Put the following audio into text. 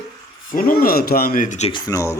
Bunu mu tamir edeceksin oğlum?